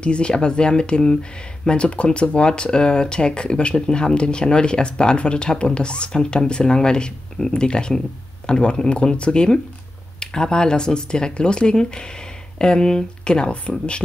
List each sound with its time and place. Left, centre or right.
0.0 s speech: left